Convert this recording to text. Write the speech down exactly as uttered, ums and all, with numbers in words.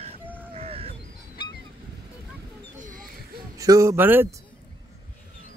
شو برد؟